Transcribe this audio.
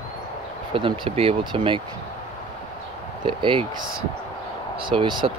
for them to be able to make the eggs. So we set